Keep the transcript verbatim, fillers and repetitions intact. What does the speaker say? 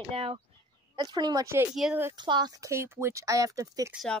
Now, that's pretty much it. He has a cloth cape, which I have to fix up.